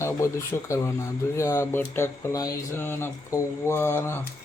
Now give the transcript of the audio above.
આ બધું શું કરવાના? જોજે, આ બટાક લાવી છે અને પૌવા.